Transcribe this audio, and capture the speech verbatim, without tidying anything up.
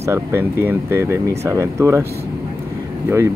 Estar pendiente de mis aventuras. Y hoy